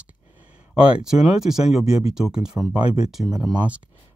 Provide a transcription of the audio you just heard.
All right, so in order to send your BNB tokens from Bybit to MetaMask,